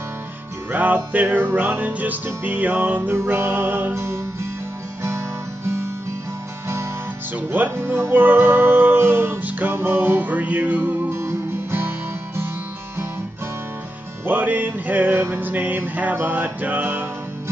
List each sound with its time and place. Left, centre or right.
0.7 s music: right
3.9 s music: right
7.7 s music: right
11.1 s music: right
14.2 s music: right